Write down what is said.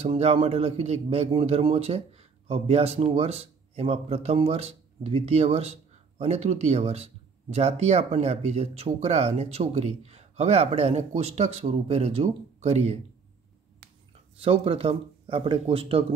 સમજાવવા માટે લખ્યું છે કે બે ગુણધર્મો છે, અભ્યાસનું વર્ષ, એમાં પ્રથમ વર્ષ, દ્વિતીય વર્ષ અને તૃતીય વર્ષ. જાતિ આપણને આપી છે છોકરા અને છોકરી. હવે આપણે આને કોષ્ટક સ્વરૂપે રજૂ કરીએ. સૌપ્રથમ આપણે કોષ્ટક.